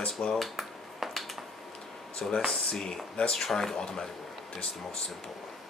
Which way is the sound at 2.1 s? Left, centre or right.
Left.